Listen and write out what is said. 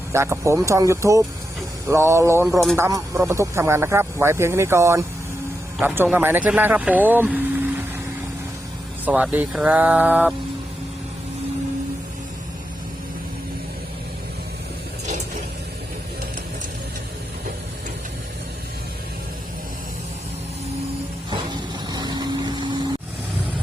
จากกับผมช่อง YouTube รอโลนรวมดำรถบรรทุกทำงานนะครับ ไว้เพียงแค่นี้ก่อน รับชมกันใหม่ในคลิปหน้าครับผม สวัสดีครับ